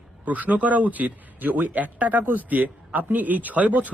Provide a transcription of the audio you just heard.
প্রশ্ন করা উচিত যে ওই একটা কাগজ দিয়ে আপনি এই 6 বছর।